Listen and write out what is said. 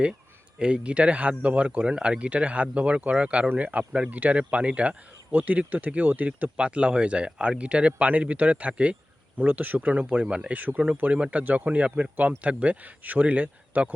এই গিটারে হাত ব্যবহার করেন, আর গিটারে হাত ব্যবহার করার কারণে আপনার গিটারের পানিটা অতিরিক্ত থেকে অতিরিক্ত পাতলা হয়ে যায়। আর গিটারের পানির ভিতরে থাকে মূলত শুক্রাণু পরিমাণ। এই শুক্রাণু পরিমাণটা যখনই আপনার কম থাকবে শরীরে, তখন।